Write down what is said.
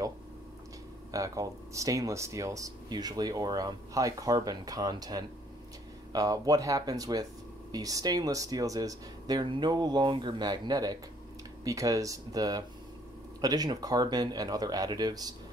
Called stainless steels usually, or high carbon content. What happens with these stainless steels is they're no longer magnetic because the addition of carbon and other additives.